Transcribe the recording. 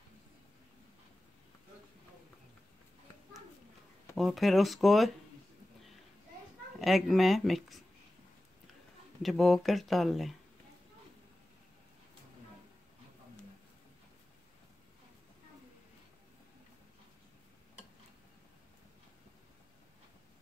और फिर उसको एग में मिक्स डुबो कर तल लें।